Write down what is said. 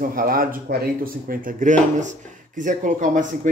Ralado de 40 ou 50 gramas. Quiser colocar umas 50